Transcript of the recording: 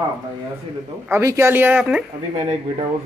हाँ, मैं यहाँ से लेता हूँ। अभी क्या लिया है आपने? अभी मैंने एक बेटा।